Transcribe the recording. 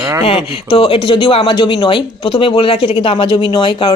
হ্যাঁ, তো এটা যদিও আমার জমি নয়, প্রথমে বলে রাখি এটা কিন্তু আমার জমি নয়, কারণ।